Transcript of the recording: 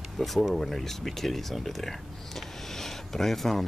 Before, when there used to be kitties under there. But I have found